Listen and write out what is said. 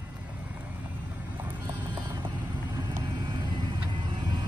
(no speech)